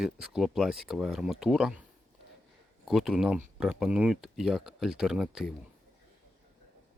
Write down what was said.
Склопластикова арматура, котру нам пропонують як альтернативу.